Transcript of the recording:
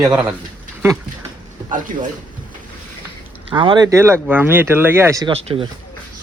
বিয়ে করা লাগবে। আর কি ভাই? আমার এটাই লাগবে, আমি এটার লাগে আইসি কষ্ট করে।